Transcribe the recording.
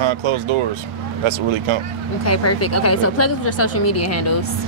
Behind closed doors. That's what really count. Okay, perfect. Okay, so plug us with your social media handles.